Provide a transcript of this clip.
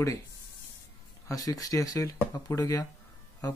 पुढे हा 60 असेल, हा पुढे घ्या, हा.